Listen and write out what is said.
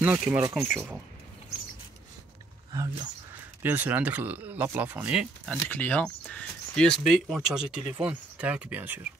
هنا كيما راكم تشوفوا هكذا. Bien sûr عندك la plafonnier، عندك ليها USB وين تشارجي التليفون تاعك bien sûr.